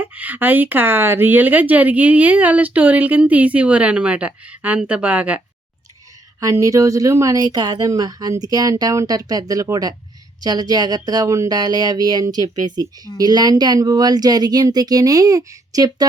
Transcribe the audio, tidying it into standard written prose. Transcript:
అయి రియల్గా జరిగియే వాళ్ళ స్టోరీల కింద తీసేవారనమాట. అంత బాగా. అన్ని రోజులు మనయి కాదమ్మా. అందుకే అంటా ఉంటారు పెద్దలు కూడా. చాలా జాగ్రత్తగా ఉండాలి అవి అని చెప్పేసి. ఇలాంటి అనుభవాలు జరిగి ఇంతకనే చెప్తా.